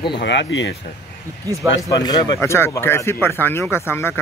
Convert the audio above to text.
को भगा दिए हैं सर। 21-22 15 बच्चों। अच्छा, कैसी परेशानियों का सामना?